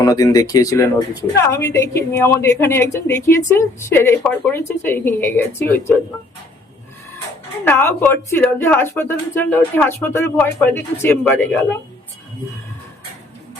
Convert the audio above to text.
কোনোদিন দেখিয়েছিলেন বা কিছু? না, আমি দেখিনি। আমাদের এখানে একজন দেখিয়েছে, সে রেফার করেছে, সেই নিয়ে গেছি। ওই জন্য নাও করছিলাম যে হাসপাতালে চলো, উনি হাসপাতালে ভয় পায় দেখে চেম্বারে গেলাম।